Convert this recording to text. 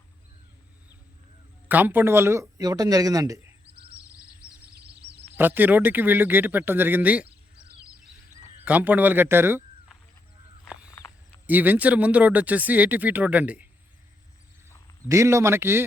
Compound వాళ్ళు ఇవ్వటం జరిగిందండి. ప్రతి రోడ్డుకి వీళ్ళు గేటు పెట్టడం జరిగింది. కాంపౌండ్ వాళ్ళు కట్టారు. ఈ వెంచర్ ముందు రోడ్డు వచ్చేసి 80 ఫీట్ రోడ్డు అండి. దీనిలో మనకి